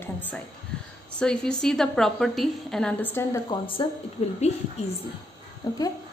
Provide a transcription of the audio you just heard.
Hand side. So if you see the property and understand the concept, it will be easy. Okay.